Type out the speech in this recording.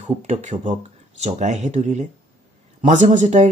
সুপ্ত ক্ষোভক জগাইহে তুলিলে। মাজে মাজে তাইৰ।